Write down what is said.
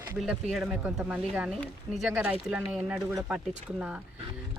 Buildup ఇవ్వడమే కొంతమంది, కానీ నిజంగా రైతులను ఎన్నడూ కూడా పట్టించుకున్న.